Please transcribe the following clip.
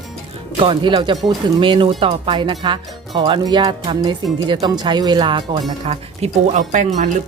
ก่อนที่เราจะพูดถึงเมนูต่อไปนะคะ ขออนุญาตทำในสิ่งที่จะต้องใช้เวลาก่อนนะคะ พี่ปูเอาแป้งมันหรือ